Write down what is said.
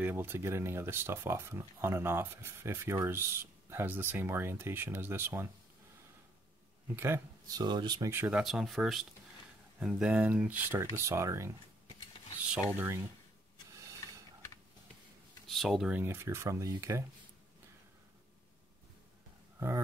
Be able to get any of this stuff off and on and off if yours has the same orientation as this one. Okay, so just make sure that's on first, and then start the soldering. Soldering if you're from the UK. All